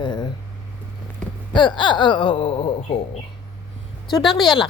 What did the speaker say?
โอ้โห ชุดนักเรียนเหรอ